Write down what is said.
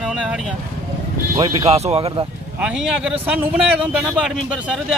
उ'नें साढ़ियां। कोई विकास होआ करदा? असीं अगर सानू बनाए दा होंदा ना ward member sir, ते।